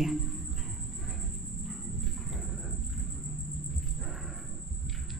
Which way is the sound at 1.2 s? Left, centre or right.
Centre.